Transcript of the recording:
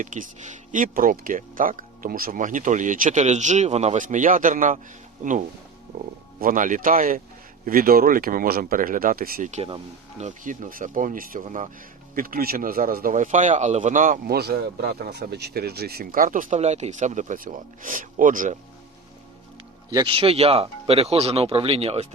Швидкість і пробки, так? Тому що в магнітолі є 4G, вона восьмиядерна, ну, вона літає. Відеоролики ми можемо переглядати всі, які нам необхідно, все повністю. Вона підключена зараз до Wi-Fi, але вона може брати на себе 4G сім-карту, вставляти, і все буде працювати. Отже, якщо я переходжу на управління ось.